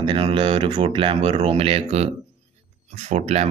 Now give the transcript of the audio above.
അതിനുള്ള ഒരു foot lamp, ഒരു റൂമിലേക്ക് ഫുട്ട് ലാമ്പ്.